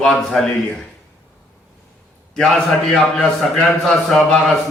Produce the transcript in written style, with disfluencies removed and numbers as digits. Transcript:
सुरुवात झालेली आहे. त्यासाठी आपल्या सगळ्यांचा सहभाग असणं.